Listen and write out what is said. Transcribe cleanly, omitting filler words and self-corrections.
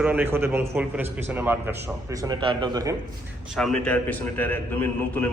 নিখুঁত এবং full fresh, পিছনে মাডগার্ড সহ। পিছনে টায়ারটাও দেখেন, সামনে টায়ার পিছনে টায়ার একদমই নতুনের।